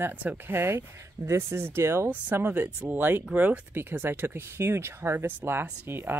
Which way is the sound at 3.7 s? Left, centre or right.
Right.